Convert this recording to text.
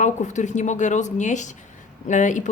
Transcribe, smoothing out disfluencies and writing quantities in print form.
Których nie mogę rozgnieść i